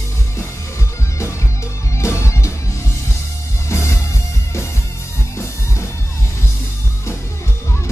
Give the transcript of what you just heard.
(no speech)